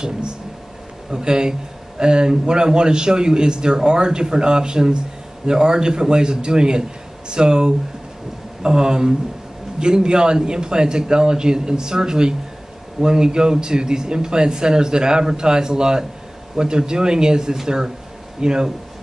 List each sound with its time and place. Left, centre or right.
1.1 s a man's voice: right